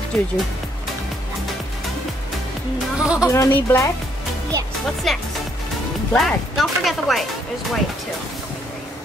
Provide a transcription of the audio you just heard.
Juju. No. You don't need black? Yes. What's next? Black. Don't forget the white. There's white too.